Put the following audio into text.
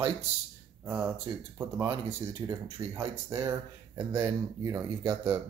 Heights to put them on. You can see the two different tree heights there. And then, you know, you've got the